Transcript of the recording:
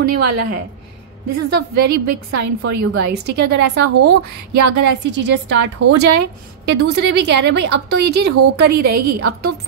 होने वाला है। This is the very big sign for you guys, ठीक है। अगर ऐसा हो या अगर ऐसी चीजें स्टार्ट हो जाए कि दूसरे भी कह रहे हैं भाई अब तो ये चीज होकर ही रहेगी, अब तो।